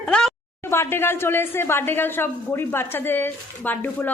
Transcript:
Birthday girl চলে এসেছে। Birthday girl সব গরিব বাচ্চাদের বার্থডে উপলক্ষে।